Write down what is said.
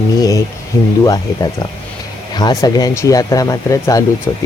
मी एक हिंदू आहे त्याचा. ह्या सगळ्यांची यात्रा मात्र चालूच होती.